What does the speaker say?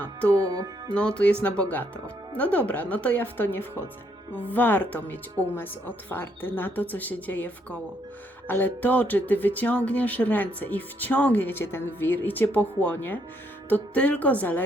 Tu jest na bogato. No dobra, no to ja w to nie wchodzę. Warto mieć umysł otwarty na to, co się dzieje wkoło. Ale to, czy ty wyciągniesz ręce i wciągnie cię ten wir i cię pochłonie, to tylko zależy.